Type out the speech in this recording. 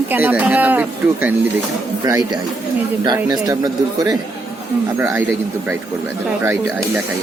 কেন এই দেখেন, আপনি একটু কাইন্ডলি দেখেন, ব্রাইট I, ডার্কনেসটা আপনার দূর করে আপনার আইটা কিন্তু ব্রাইট করবে। ব্রাইট I লেখাই।